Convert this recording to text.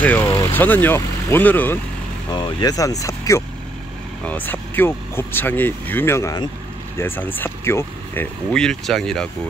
안녕하세요. 저는요 오늘은 예산 삽교 곱창이 유명한 예산 삽교 오일장이라고.